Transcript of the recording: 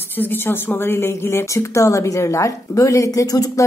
Çizgi çalışmaları ile ilgili çıktı alabilirler. Böylelikle çocuklar